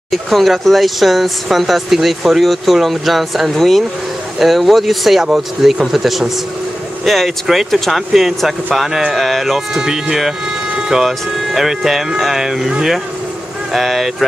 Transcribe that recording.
Congratulations, fantastic day for you, two long jumps and win. What do you say about the competitions? Yeah, it's great to jump here in Zakopane. I love to be here because every time I'm here, I